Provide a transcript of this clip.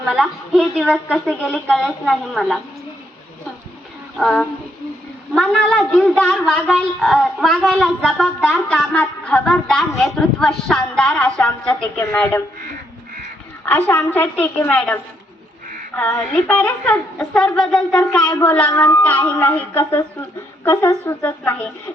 मला हे दिवस कसे गेले कळलेच नाही मला. मनाला दिलदार, वागायला जबाबदार, कामात खबरदार, नेतृत्व शानदार, अशा आमच्या टेके मॅडम, अशा आमच्या टेके मॅडम. लिपारे सरबद्दल तर काय बोलावं, काही नाही, कसं सुचत नाही.